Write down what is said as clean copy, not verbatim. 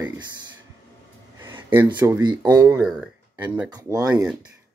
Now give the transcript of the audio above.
And so the owner and the client.